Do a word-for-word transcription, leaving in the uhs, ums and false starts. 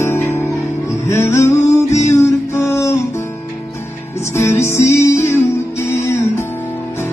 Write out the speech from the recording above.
Hello, beautiful. It's good to see you again.